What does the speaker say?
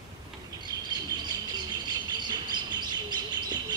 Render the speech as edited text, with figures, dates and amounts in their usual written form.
(no speech)